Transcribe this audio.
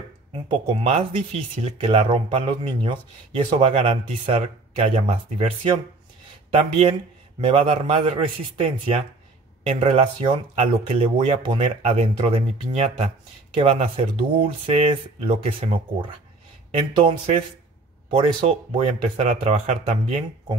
Un poco más difícil que la rompan los niños y eso va a garantizar que haya más diversión. También me va a dar más resistencia en relación a lo que le voy a poner adentro de mi piñata, que van a ser dulces, lo que se me ocurra. Entonces, por eso voy a empezar a trabajar también con